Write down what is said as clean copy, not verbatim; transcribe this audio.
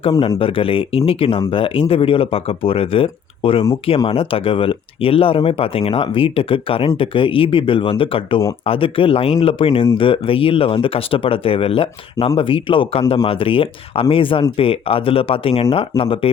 வணக்கம் நண்பர்களே, இன்றைக்கி நம்ம இந்த வீடியோவில் பார்க்க போகிறது ஒரு முக்கியமான தகவல். எல்லாருமே பார்த்தீங்கன்னா வீட்டுக்கு கரண்ட்டுக்கு இபி பில் வந்து கட்டுவோம். அதுக்கு லைனில் போய் நின்று வெயிலில் வந்து கஷ்டப்பட தேவையில்லை. நம்ம வீட்டில் உட்காந்த மாதிரியே அமேசான் பே அதில் பார்த்தீங்கன்னா நம்ம பே.